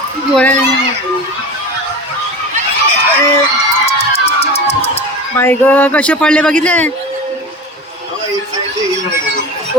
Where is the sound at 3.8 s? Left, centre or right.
Left.